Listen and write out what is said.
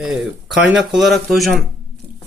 Kaynak olarak da hocam.